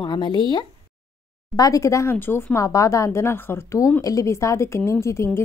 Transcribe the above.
وعملية. بعد كده هنشوف مع بعض عندنا الخرطوم اللي بيساعدك ان انتي تنجزي.